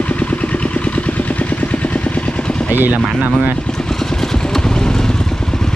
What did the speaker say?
Tại vì là mạnh nè mọi người.